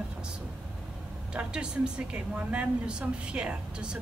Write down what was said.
Faso. Dr. Simsic et moi-même, nous sommes fiers de ce